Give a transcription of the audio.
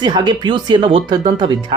ಹಾಗೆ ಪಿಯುಸಿಯನ್ನು ಓದ್ತಾ ಇದ್ದಂಥ.